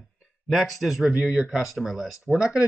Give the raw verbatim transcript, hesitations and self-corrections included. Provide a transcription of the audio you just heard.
Next is review your customer list. We're not gonna